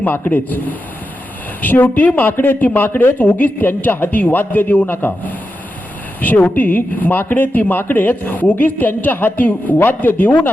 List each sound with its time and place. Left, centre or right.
0.0 s speech: left